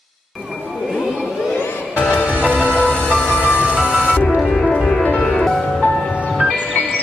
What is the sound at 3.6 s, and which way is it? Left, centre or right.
Music, right.